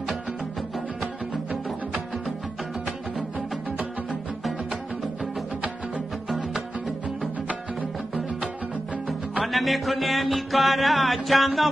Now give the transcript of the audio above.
نمی‌کنیم این کارا چند.